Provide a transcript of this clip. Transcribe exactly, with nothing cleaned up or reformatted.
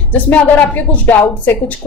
जिसमें अगर आपके कुछ डाउट्स है, कुछ।